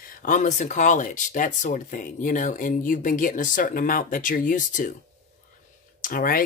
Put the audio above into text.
Almost in college, that sort of thing, you know, and you've been getting a certain amount that you're used to. All right.